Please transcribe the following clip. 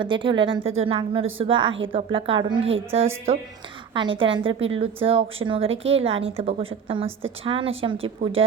ठेवल्यानंतर जो नागनरसोबा आहे तो आपला काढून घ्यायचा असतो. आणि त्यानंतर पिल्लूचं ऑप्शन वगैरे केलं आणि इथं बघू शकता मस्त छान अशी आमची पूजा.